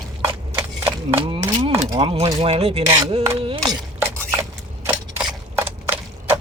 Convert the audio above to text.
หอมห่วยๆเลยพี่น้องเอ้ย